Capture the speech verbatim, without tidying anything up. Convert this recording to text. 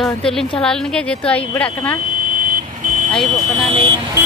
ᱱᱤᱛᱚᱜ ᱞᱤᱧ ᱪᱟᱞᱟᱣ ᱞᱮᱱ ᱜᱮ, ᱡᱮᱦᱮᱛᱩ ᱟᱹᱭᱩᱵ ᱵᱮᱲᱟᱜ ᱠᱟᱱᱟ, ᱟᱹᱭᱩᱵᱚᱜ ᱠᱟᱱᱟ ᱞᱟᱹᱭ ᱜᱟᱱᱚᱜᱼᱟ।